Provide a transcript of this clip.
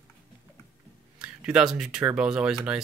2002 Turbo is always a nice